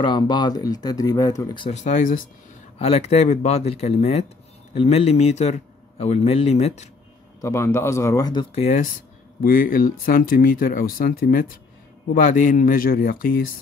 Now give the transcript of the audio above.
عن بعض التدريبات وال exercises على كتابة بعض الكلمات. المليمتر أو المليمتر طبعا ده أصغر وحدة قياس، والسنتيمتر أو السنتيمتر، وبعدين measure يقيس.